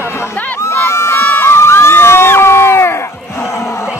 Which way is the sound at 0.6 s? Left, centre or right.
Left.